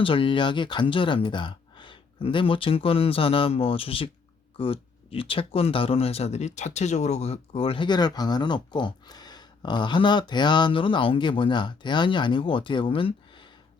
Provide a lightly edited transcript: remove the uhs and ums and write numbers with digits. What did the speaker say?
전략이 간절합니다. 근데 뭐 증권사나 뭐 주식 이 채권 다루는 회사들이 자체적으로 그걸 해결할 방안은 없고, 하나 대안으로 나온 게 뭐냐? 대안이 아니고 어떻게 보면